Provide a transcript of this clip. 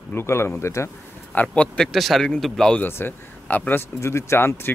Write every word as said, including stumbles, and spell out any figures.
Blue কালারের মধ্যে এটা। আর প্রত্যেকটা শাড়ির কিন্তু ব্লাউজ আছে। আপনারা যদি চান থ্রি।